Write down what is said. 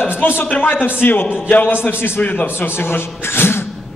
Ну все, тримайте всі, от я, власне, всі свої, на все, всі гроші.